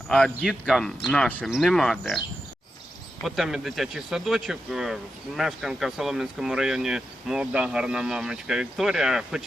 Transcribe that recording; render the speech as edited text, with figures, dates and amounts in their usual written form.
А діткам нашим нема де. По темі дитячий садочок, мешканка в Солом'янському районі, молода гарна мамочка Вікторія, хоче.